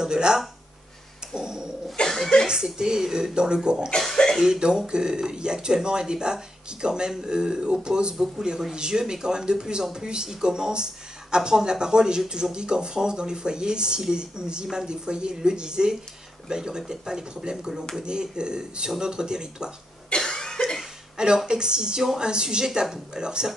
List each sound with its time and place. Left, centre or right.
0.0 s speech: centre
1.3 s dog: centre
2.0 s chuckle: centre
2.4 s speech: centre
4.2 s speech: left
4.6 s speech: right
20.2 s cough: centre
21.5 s speech: centre